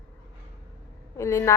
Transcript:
ಇಲ್ಲಿ.